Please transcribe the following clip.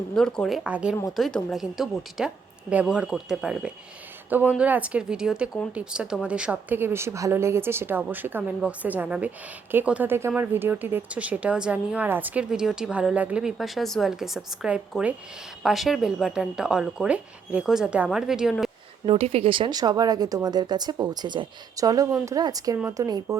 সুন্দর করে আগের মতোই তোমরা কিন্তু বটিটা ব্যবহার করতে পারবে। তো বন্ধুরা, আজকের ভিডিওতে কোন টিপসটা তোমাদের সবথেকে বেশি ভালো লেগেছে সেটা অবশ্যই কমেন্ট বক্সে জানাবে। কে কোথা থেকে আমার ভিডিওটি দেখছো সেটাও জানিও। আর আজকের ভিডিওটি ভালো লাগলে বিপাশাস ওয়ার্ল্ডকে সাবস্ক্রাইব করে পাশের বেল বাটনটা অল করে রেখো, যাতে আমার ভিডিও নোটিফিকেশান সবার আগে তোমাদের কাছে পৌঁছে যায়। চলো বন্ধুরা, আজকের মতন এই।